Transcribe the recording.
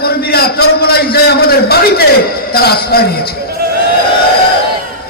কর্মীরা চরমোনাই যায় আমাদের বাড়িতে তারা আশ্রয় নিয়েছে।